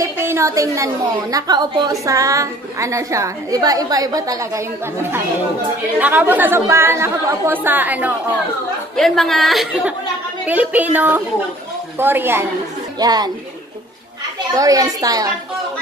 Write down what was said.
Pilipino, tingnan mo. Nakaupo sa, ano siya. Iba-iba talaga yung ano. Nakaupo sa sopa, nakaupo sa ano, oh. Yun mga Pilipino, Korean. Yan. Korean style.